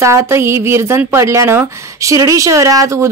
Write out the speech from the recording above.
पावसातही विरजण पडल्यानं शिर्डी शहरात.